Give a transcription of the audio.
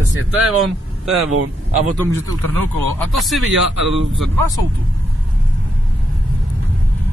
Přesně, to je on, to je on. A o tom můžete utrhnout kolo. A to si viděl, a dva jsou tu.